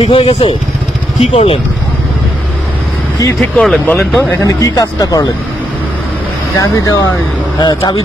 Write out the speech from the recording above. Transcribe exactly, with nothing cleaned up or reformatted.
ঠিক হয়ে গেছে? কি করলেন? কি ঠিক করলেন বলেন তো? এখানে কি কাজটা করলেন? চাবি দেওয়া। হ্যাঁ, চাবি।